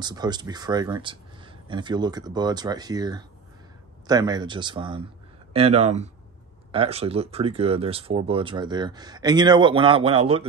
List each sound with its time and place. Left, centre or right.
0.0 s speech: centre